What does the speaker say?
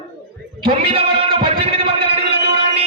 9వ round 1800 అడుగుల దూరాన్ని.